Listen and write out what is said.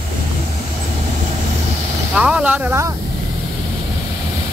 Đó, lên rồi đó.